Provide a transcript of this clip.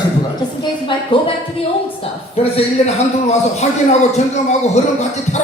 싶어가지고. Just in case you might go back to the old stuff. 그래서 1년에 한두 번 와서 확인하고 점검하고 흐름 같이 타라.